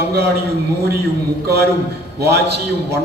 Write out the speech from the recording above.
അങ്കാണിയും നൂരിയും മുക്കാലും വാശിയും.